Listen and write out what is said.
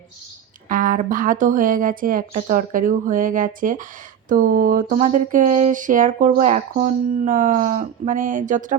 আর ভাতও হয়ে গেছে, একটা তরকারিও হয়ে গেছে। তো তোমাদেরকে শেয়ার করব এখন, মানে যতটা।